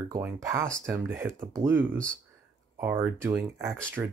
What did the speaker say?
Going past him to hit the blues are doing extra.